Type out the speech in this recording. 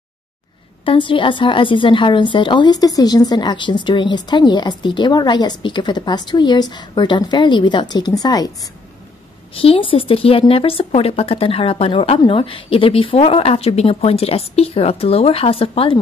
Tan Sri Azhar Azizan Harun said all his decisions and actions during his tenure as the Dewan Rakyat Speaker for the past 2 years were done fairly without taking sides. He insisted he had never supported Pakatan Harapan or UMNO either before or after being appointed as Speaker of the lower house of Parliament.